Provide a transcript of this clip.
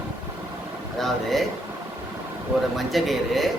அதாவது ஒரு மஞ்சக்கயிறு.